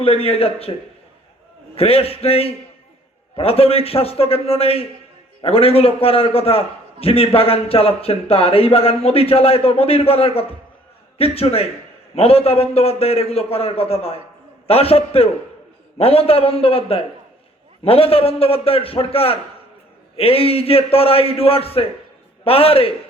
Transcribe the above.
তুলে নিয়ে যাচ্ছে। ক্রেশ নেই, প্রাথমিক স্বাস্থ্য কেন্দ্র নেই। এখন এগুলো করার কথা যিনি বাগান চালাচ্ছেন তার, এই বাগান মোদি চালায় তো মোদির করার কথা, কিচ্ছু নেই। মমতা বন্দ্যোপাধ্যায়ের এগুলো করার কথা নয়। তা সত্ত্বেও মমতা বন্দ্যোপাধ্যায়ের সরকার এই যে তরাই ডুয়ার্সে পাহাড়ে।